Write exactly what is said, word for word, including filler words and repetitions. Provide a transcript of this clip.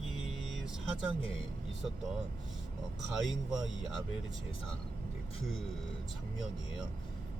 사 장에 있었던 어, 가인과 이 아벨의 제사, 그 장면이에요.